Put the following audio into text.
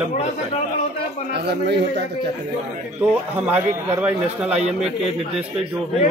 अगर नहीं होता है तो क्या करेंगे? तो हम आगे की कार्रवाई नेशनल IMA के निर्देश पे जो भी।